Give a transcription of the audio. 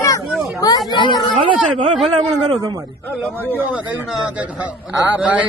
હાલો સાહેબ, હવે ભલામણ કરો તમારી. આ ભાઈ.